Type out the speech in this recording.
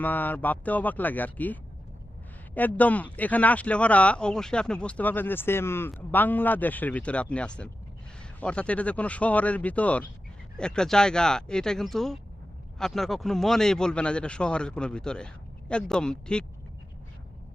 আমার ভাবতে অবাক লাগে আর কি। একদম এখানে আসলে পরা অবশ্যই আপনি বুঝতে পারবেন যে সেম বাংলাদেশের ভিতরে আপনি আছেন। অর্থাৎ এটা যে কোনো শহরের ভিতর একটা জায়গা, এটা কিন্তু আপনার কখনো মনেই বলবে না যে এটা শহরের কোনো ভিতরে। একদম ঠিক।